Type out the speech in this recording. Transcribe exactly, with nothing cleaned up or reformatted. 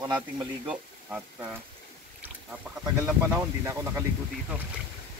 Nating maligo at uh, napakatagal ng panahon, di na ako nakaligo dito.